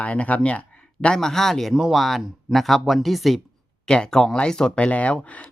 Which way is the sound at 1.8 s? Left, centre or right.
Centre.